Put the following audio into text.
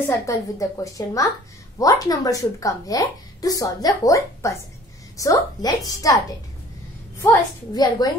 Circle with the question mark. What number should come here to solve the whole puzzle? So let's start it. First, we are going